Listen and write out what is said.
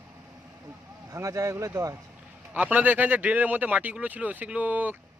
ওই ভাঙা জায়গাগুলো দেওয়া হয়েছে। আপনাদের এখানে যে ড্রেনের মধ্যে মাটিগুলো ছিল সেগুলো?